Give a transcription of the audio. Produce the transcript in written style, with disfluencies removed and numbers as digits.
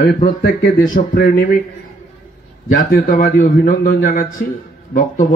আমি প্রত্যেককে দেশপ্রেমিক জাতীয়তাবাদী অভিনন্দন জানাচ্ছি। বক্তব্য।